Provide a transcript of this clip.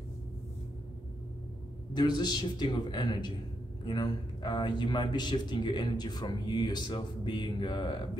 There's this shifting of energy, you know. You might be shifting your energy from you yourself being